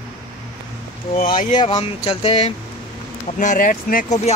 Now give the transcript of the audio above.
तो आइए अब हम चलते हैं अपना रेड स्नेक को भी।